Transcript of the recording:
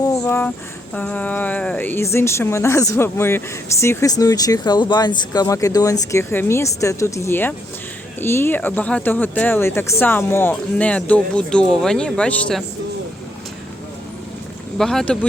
І з іншими назвами всіх існуючих албансько-македонських міст тут є. І багато готелей так само не добудовані, бачите? Багато.